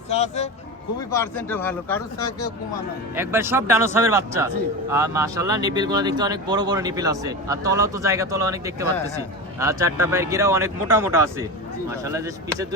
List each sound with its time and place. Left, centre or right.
0.1 s speech: centre
1.1 s speech: centre
3.2 s speech: centre